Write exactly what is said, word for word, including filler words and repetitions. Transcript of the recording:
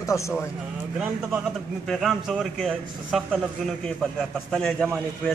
تاسو څه وایئ؟ ګران، ته به هغه ته پیغام څه ورکړې سخته لفظونو کې، په پسته لهجه باندې پوه.